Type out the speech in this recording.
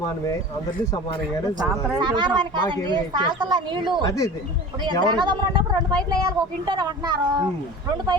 సమానమే, అందరినీ సమానంగానే చూడాలి. సమానమని కాదండి, సాల్తల్లా నీళ్లు. అదే అదే. ఇప్పుడు ఇద్దరు అన్నదమ్ములు ఉన్నప్పుడు రెండు పైపులు వేయాలి ఒక ఇంట్లోనే ఉంటున్నారు. రెండు.